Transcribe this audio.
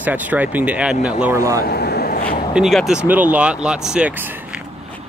That striping to add in that lower lot. Then you got this middle lot, lot 6.